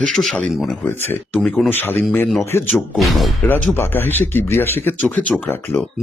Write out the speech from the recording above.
যথেষ্ট শালীন মনে হয়েছে। তুমি কোনো শালীন মেয়ের নখের যোগ্যও নও। রাজু বাঁকা হেসে কিবরিয়া শেখের চোখে চোখ রাখলো।